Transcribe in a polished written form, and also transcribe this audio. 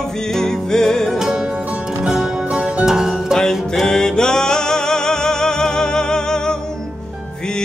Viver, quem te não.